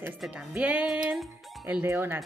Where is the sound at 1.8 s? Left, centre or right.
Right.